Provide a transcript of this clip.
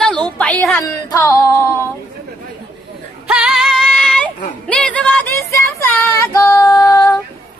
路白很头。嘿，你是我的小傻哥。